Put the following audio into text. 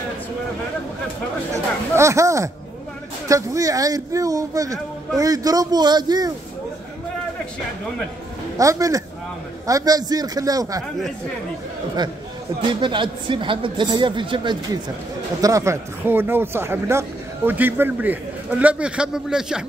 اها تتبغي يعايرني ويضربوا هادي. والله هذاك الشيء عندهم ملح. أمل امازير خلاوها. ديما عند السي محمد هنايا في جمعة كيسر طرافات خونا وصاحبنا وديما المليح، لا ما يخمم لا شي.